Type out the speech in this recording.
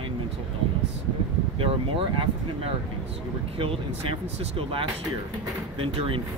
Mental illness. There are more African Americans who were killed in San Francisco last year than during